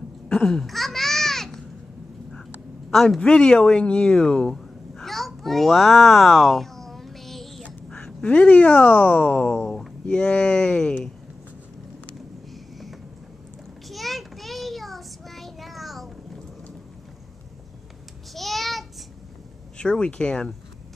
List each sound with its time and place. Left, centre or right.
0.5 s babbling: centre
2.9 s a woman's voice: centre
3.2 s speech: centre
7.9 s speech: left
9.6 s speech: centre
10.0 s speech: left
13.8 s child singing: centre
18.3 s a sound: centre
19.8 s speech: centre